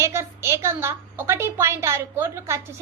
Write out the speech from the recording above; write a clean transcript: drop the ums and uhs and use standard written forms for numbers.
Makers ఏకంగా 1.6 కోట్లు ఖర్చు.